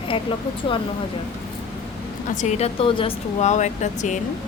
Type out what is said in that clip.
1,54,000। আচ্ছা, এটা তো জাস্ট ওয়াও একটা চেন।